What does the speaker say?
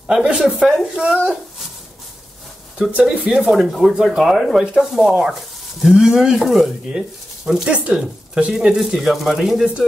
Ein bisschen Fenchel. Tut ziemlich viel von dem Grünzeug rein, weil ich das mag. Das ist nämlich gut, gell? Und Disteln. Verschiedene Disteln. Ich glaube Mariendistel.